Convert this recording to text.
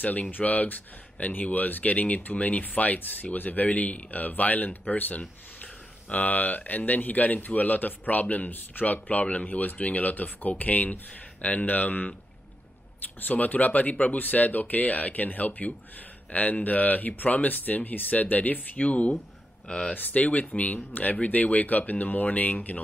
Selling drugs, and he was getting into many fights. He was a very violent person. And then he got into a lot of problems, drug problem. He was doing a lot of cocaine. And so Mathurapati Prabhu said, okay, I can help you. And he promised him, he said that if you stay with me every day, wake up in the morning,